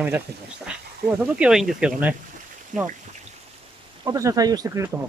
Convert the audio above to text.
紙出してみました。これは届けばいいんですけどね。まあ、私は採用してくれると思